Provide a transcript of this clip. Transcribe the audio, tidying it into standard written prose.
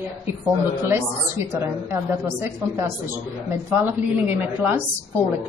Ik vond het les schitterend. Ja, dat was echt fantastisch. Met 12 leerlingen in mijn klas, volle.